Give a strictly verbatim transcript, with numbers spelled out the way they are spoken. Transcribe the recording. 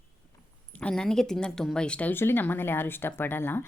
ನನಗೆ ತಿನ್ನೋಕ್ಕೆ ತುಂಬ ಇಷ್ಟ. ಯೂಶ್ವಲಿ ನಮ್ಮ ಮನೇಲಿ ಯಾರೂ ಇಷ್ಟಪಡಲ್ಲ.